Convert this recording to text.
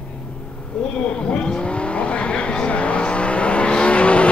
Onur Kurt, auch ein kräftiger Gast.